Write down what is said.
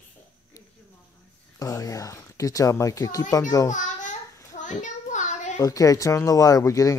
Oh, yeah. Good job, Micah. Keep on going. Turn the water. Okay, turn the water. We're getting